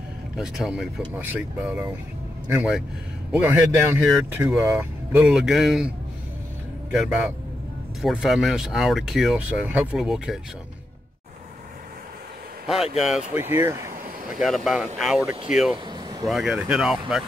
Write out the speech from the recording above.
That's telling me to put my seatbelt on. Anyway, we're gonna head down here to Little Lagoon. Got about 45 minutes, an hour to kill, so hopefully we'll catch something. All right, guys, we here. I got about an hour to kill where I got to head off back.